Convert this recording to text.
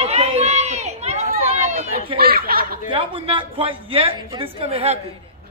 Okay, that one not quite yet, but it's gonna happen.